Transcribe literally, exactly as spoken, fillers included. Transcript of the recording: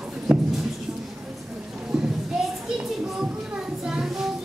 Детски цигулков ансамбъл.